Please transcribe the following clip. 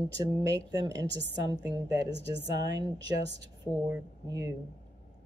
To make them into something that is designed just for you.